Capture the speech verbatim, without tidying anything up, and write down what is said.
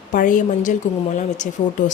பழைய மஞ்சள் குங்குமம்லாம் வச்ச ஃபோட்டோஸ்.